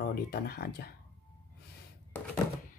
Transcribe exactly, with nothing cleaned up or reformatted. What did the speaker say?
Taruh di tanah aja.